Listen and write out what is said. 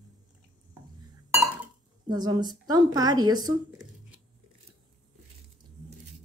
Nós vamos tampar isso.